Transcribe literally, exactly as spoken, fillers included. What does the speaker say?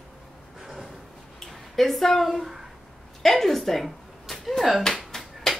It's um interesting. Yeah.